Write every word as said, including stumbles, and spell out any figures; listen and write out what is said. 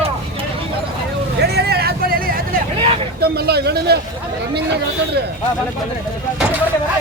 ಎಲ್ಲ ರನ್ನಿಂಗ್ನಾಗ ಹಾಕೊಳ್ರಿ.